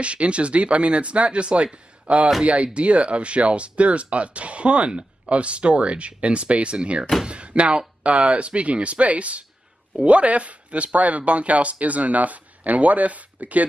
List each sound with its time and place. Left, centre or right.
0.0 s speech: right